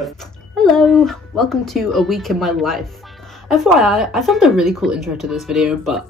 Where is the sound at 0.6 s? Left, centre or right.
Centre.